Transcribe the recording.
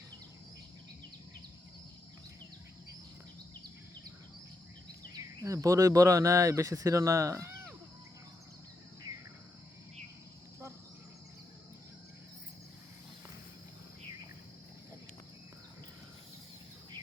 বড়ই বড় হয় নাই, বেশি ছিল না।